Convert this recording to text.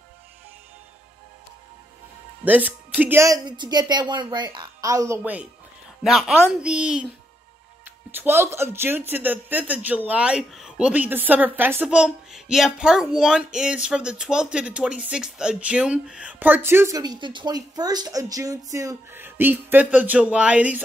Let's to get that one right out of the way. Now, on the 12th of June to the 5th of July will be the Summer Festival. Yeah, part 1 is from the 12th to the 26th of June. Part 2 is going to be the 21st of June to the 5th of July. And these